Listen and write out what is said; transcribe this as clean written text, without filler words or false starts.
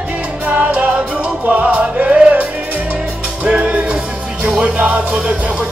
Nala.